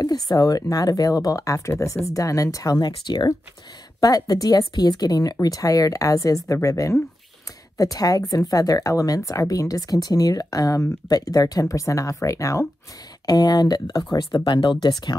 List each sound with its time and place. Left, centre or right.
0.0 s speech: left
4.0 s speech: left
7.7 s speech: left
13.2 s speech: left
14.1 s speech: left